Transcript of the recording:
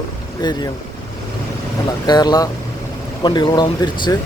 ഏരിയയാണ്. അല്ല, കേരള വണ്ടികളോടെ തിരിച്ച്.